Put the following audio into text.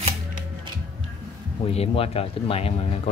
Nguy hiểm quá trời, tính mạng mà.